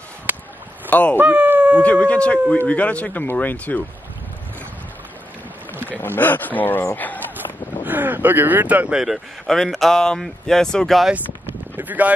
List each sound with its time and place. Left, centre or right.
0.3 s a sound: right
0.8 s speech: centre
1.1 s a sound: centre
1.8 s speech: centre
6.0 s speech: left
7.8 s speech: right
8.9 s speech: centre
11.7 s speech: right